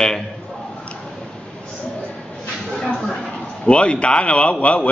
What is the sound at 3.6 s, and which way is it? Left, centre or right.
A man's voice, left.